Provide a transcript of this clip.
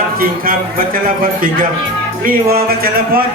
กิ่งคำวัชรพรกิ่งคำมีววัชรพร